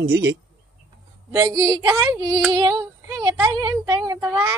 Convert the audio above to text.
Dữ vậy? Bởi vì có thấy gì thấy người ta bán.